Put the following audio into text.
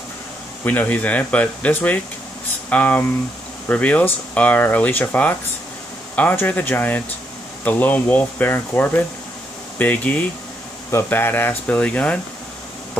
We know he's in it, but this week's reveals are Alicia Fox, Andre the Giant, the Lone Wolf Baron Corbin, Big E, the Badass Billy Gunn,